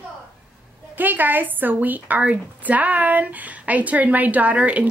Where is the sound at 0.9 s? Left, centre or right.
Right.